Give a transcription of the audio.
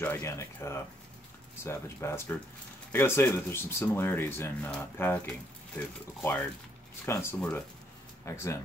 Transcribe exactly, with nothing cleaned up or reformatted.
Gigantic uh, Savage Bastard. I gotta say that there's some similarities in uh, packing they've acquired. It's kind of similar to X M.